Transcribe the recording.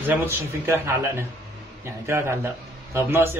زي ما أنتم شايفين كده إحنا علقناها، يعني كده اتعلقت. طب ناقص.